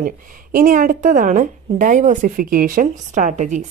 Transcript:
ഇനി അടുത്തതാണ് diversification strategies.